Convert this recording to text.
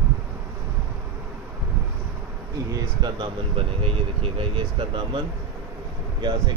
ये इसका दामन बनेगा, ये देखिएगा, ये इसका दामन यहाँ से।